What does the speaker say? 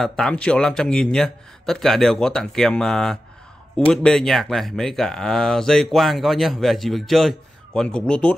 8.500.000 nhé. Tất cả đều có tặng kèm USB nhạc này, mấy cả dây quang các bác nhé, về chỉ việc chơi. Còn cục Bluetooth.